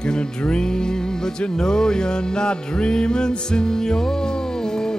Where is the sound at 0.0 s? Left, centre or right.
Left.